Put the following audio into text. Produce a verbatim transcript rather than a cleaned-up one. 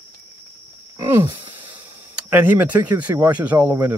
Mm. And he meticulously washes all the windows.